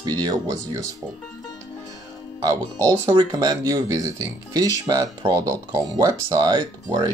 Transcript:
Video was useful. I would also recommend you visiting fishmatpro.com website, where I